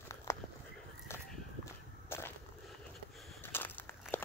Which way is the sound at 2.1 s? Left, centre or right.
Centre.